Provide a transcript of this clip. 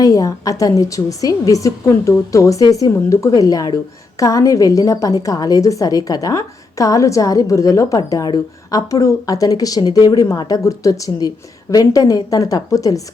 అయ్య అతన్ని చూసి విసుక్కుంటూ తోసేసి ముందుకు వెళ్ళాడు. కానీ వెళ్ళిన పని కాలేదు సరికదా, కాలు జారి బురదలో పడ్డాడు. అప్పుడు అతనికి శనిదేవుడి మాట గుర్తొచ్చింది. వెంటనే తన తప్పు తెలుసు.